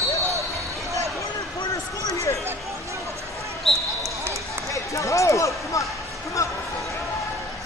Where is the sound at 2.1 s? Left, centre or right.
Left.